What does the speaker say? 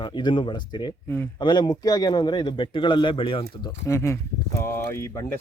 ಇದನ್ನು ಬಳಸ್ತೀರಿ. ಆಮೇಲೆ ಮುಖ್ಯವಾಗಿ ಏನು ಅಂದ್ರೆ ಇದು ಬೆಟ್ಟಗಳಲ್ಲೇ ಬೆಳೆಯುವಂಥದ್ದು. ಹ್ಮ್ ಹ್ಮ್ ಈ ಬಂಡೆ.